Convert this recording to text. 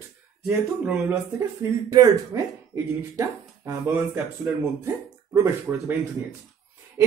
যেহেতু গ্লোমেরুলাস থেকে ফিল্টার্ড হয়ে এই জিনিসটা বোম্যান্স ক্যাপসুলের মধ্যে প্রবেশ করেছে বা এন্ট্রি নিয়েছে।